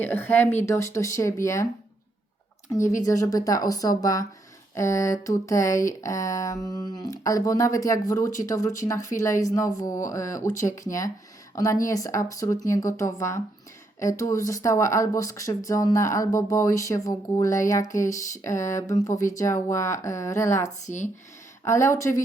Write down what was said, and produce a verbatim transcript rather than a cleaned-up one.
Chemii dość do siebie. Nie widzę, żeby ta osoba tutaj, albo nawet jak wróci, to wróci na chwilę i znowu ucieknie. Ona nie jest absolutnie gotowa. Tu została albo skrzywdzona, albo boi się w ogóle jakiejś, bym powiedziała, relacji. Ale oczywiście.